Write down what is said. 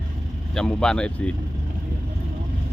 จำหมู่บ้านนะ FC